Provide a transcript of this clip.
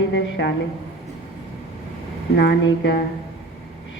ಶಾಲೆ. ನಾನೀಗ.